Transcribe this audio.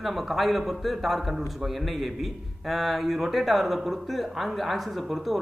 நம்ம காயிலை பொறுத்து டார்க் கண்டுபிடிச்சிருக்கோம் NIAB. இது ரொட்டேட் ஆகிறத பொறுத்து ஆக்சிஸை பொறுத்து.